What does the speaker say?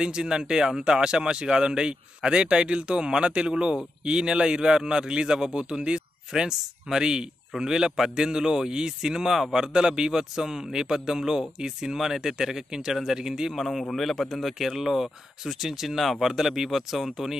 సాధించిందంటే అంత ఆషామాషి కాదండి. అదే టైటిల్తో మన తెలుగులో ఈ నెల 26న రిలీజ్ అవ్వబోతుంది. ఫ్రెండ్స్, మరి 2018లో ఈ సినిమా వరదల బీభత్సం నేపథ్యంలో ఈ సినిమాని అయితే తెరకెక్కించడం జరిగింది. మనం 2018లో కేరళలో సృష్టించిన వరదల బీభత్సంతో.